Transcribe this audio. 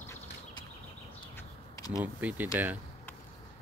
Mun piti tehdä.